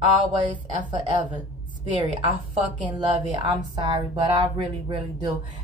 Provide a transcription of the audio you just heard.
Always and forever. Spirit, I fucking love it. I'm sorry, but I really, really do.